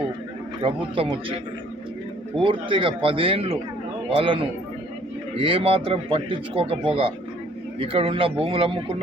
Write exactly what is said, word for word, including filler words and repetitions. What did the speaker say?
ప్రభుత్వం వచ్చి పూర్తిగా పదేండ్లు వాళ్ళను ఏమాత్రం పట్టించుకోకపోగా ఇక్కడున్న భూములు అమ్ముకున్న.